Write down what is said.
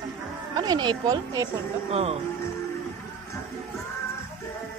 Ano yun, apple? Apple to? Oo.